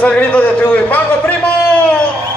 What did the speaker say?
El grito de Tihuipango, primo.